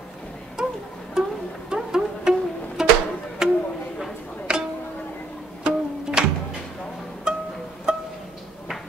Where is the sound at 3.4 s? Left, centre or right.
Centre.